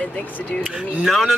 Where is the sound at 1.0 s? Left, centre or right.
Centre.